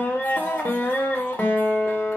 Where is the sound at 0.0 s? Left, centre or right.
Left.